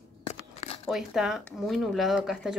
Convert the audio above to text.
Hoy está muy nublado, acá está.